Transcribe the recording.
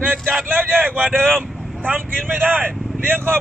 แต่จัดแล้วแย่กว่าเดิมทำกินไม่ได้เลี้ยงครอบ